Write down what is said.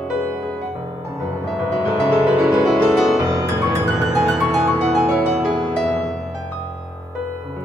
(no speech)